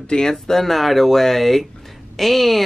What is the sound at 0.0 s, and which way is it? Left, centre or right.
Speech, left.